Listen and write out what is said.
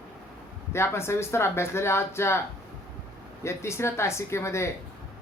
ते आपण सविस्तर अभ्यासलेले. आजच्या या तिसऱ्या तासिकेमध्ये.